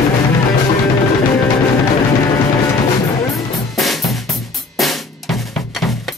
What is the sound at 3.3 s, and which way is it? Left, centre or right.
Drum kit, centre.